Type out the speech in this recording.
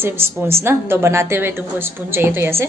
सिर्फ स्पून्स ना, तो बनाते हुए तुमको स्पून चाहिए तो यहाँ से।